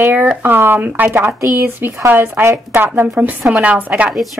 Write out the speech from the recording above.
I got these because I got them from someone else. I got these